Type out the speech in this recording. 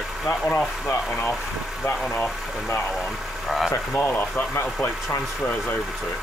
That one off, that one off, that one off, and that one. Right. Take them all off. That metal plate transfers over to it.